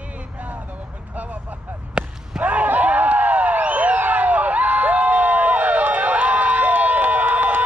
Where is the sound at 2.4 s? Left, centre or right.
Right.